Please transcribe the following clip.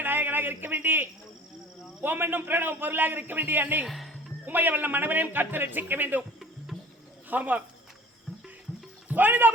நாயகனாக இருக்க வேண்டிய ஓம் என்னும் பிரணவம் பொருளாக இருக்க வேண்டிய அன்னை உமையவல்ல மனவரையும் காத்து ரட்சிக்க வேண்டும். ஆமா.